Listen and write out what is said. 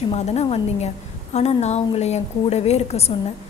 விஷயமா தானே வந்தீங்க. ஆனால் நான் உங்களை என் கூடவே இருக்க சொன்னேன்.